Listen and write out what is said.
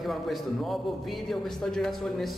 Con questo nuovo video, quest'oggi era solo.